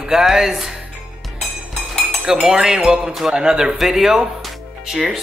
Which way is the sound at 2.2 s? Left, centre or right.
Centre.